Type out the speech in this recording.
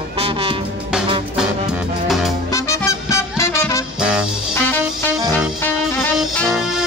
(no speech)